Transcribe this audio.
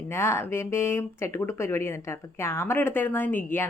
പിന്നെ വേഗം വേഗം ചട്ടുകൂട്ട് പരിപാടി എന്നിട്ട് അപ്പോൾ ക്യാമറ എടുത്തിരുന്നത് നിഗിയാണ്.